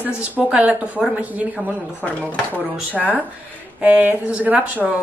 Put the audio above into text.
Να σας πω καλά, το φόρεμα έχει γίνει χαμός με το φόρεμα που φορούσα. Θα σας γράψω.